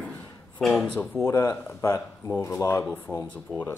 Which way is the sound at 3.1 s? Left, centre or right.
Left.